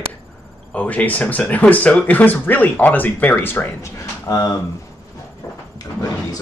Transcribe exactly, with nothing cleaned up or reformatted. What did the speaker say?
O J Simpson. It was so, it was really honestly very strange. Um, I'm putting these